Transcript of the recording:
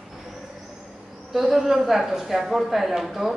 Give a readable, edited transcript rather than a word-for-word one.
Todos los datos que aporta el autor.